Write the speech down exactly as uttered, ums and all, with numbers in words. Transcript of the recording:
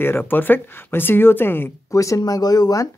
तेह्र। पर्फेक्ट। भनेपछि यो चाहिँ क्वेसनमा गयो वान।